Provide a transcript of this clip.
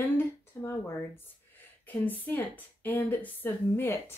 End to my words. Consent and submit.